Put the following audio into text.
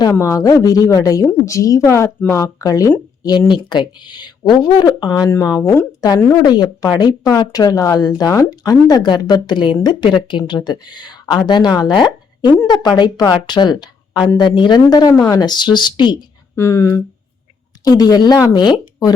விரிவடையும் ஜீவாத்மாக்களின் எண்ணிக்கை. ஒவ்வொரு ஆன்மாவும் தன்னுடைய படைப்பாற்றலால் தான் அந்த கர்ப்பத்திலேருந்து பிறக்கின்றது. அதனால இந்த படைப்பாற்றல், அந்த நிரந்தரமான சிருஷ்டி, இது எல்லாமே ஒரு